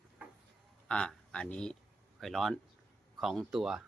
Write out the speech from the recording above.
อันนี้ไฟร้อนของตัว